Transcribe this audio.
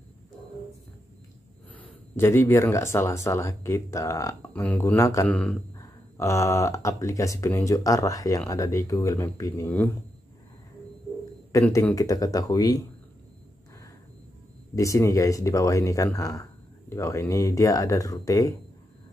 Jadi biar nggak salah-salah kita menggunakan aplikasi penunjuk arah yang ada di Google Map ini, penting kita ketahui di sini guys, di bawah ini kan, di bawah ini dia ada rute.